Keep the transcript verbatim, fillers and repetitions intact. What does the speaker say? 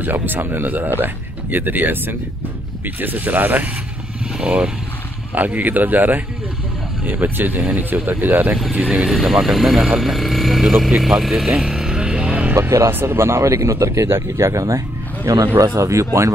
जो आपको सामने नज़र आ रहा है ये दरिया सिंध पीछे से चला रहा है और आगे की तरफ जा रहा है। ये बच्चे जो हैं नीचे उतर के जा रहे हैं, कुछ चीज़ें वीज़ें जमा करने में ख्याल में जो लोग फेंक फाक देते हैं। पक्के रास्ता तो बना हुआ है, लेकिन उतर के जाके क्या करना है, ये उन्होंने थोड़ा सा व्यू पॉइंट।